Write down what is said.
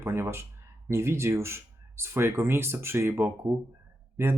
Ponieważ nie widzi już swojego miejsca przy jej boku.